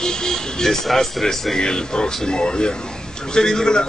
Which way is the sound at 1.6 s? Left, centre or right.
Left.